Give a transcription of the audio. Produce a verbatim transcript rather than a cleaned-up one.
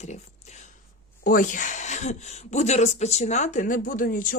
Ой, буду розпочинати, не буду нічого.